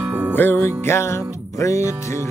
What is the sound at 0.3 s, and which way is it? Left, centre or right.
Music, left.